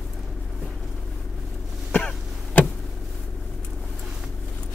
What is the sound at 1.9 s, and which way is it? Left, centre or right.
Cough, centre.